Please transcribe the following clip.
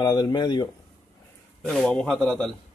Del medio, pero vamos a tratar.